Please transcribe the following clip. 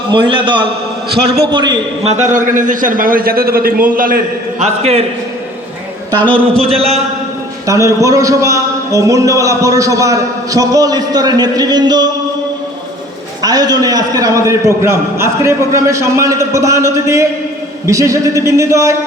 মহিলা দল, সর্বোপরি মাদার অর্গানাইজেশন বাংলাদেশ জাতীয়তাবাদী মূল দলের আজকের তানোর উপজেলা, তানোর পৌরসভা ও মুন্ডুমালা পৌরসভার সকল স্তরের নেতৃবৃন্দ আয়োজনে আজকের আমাদের এই প্রোগ্রাম। আজকের এই প্রোগ্রামের সম্মানিত প্রধান অতিথি, বিশেষ অতিথিবৃন্দদ্বয়।